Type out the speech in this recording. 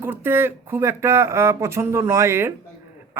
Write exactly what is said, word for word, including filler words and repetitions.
করতে খুব একটা পছন্দ নয় এর।